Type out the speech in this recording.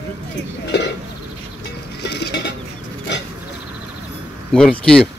Город Киев.